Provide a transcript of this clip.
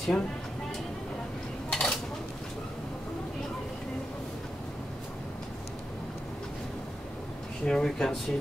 Here we can see.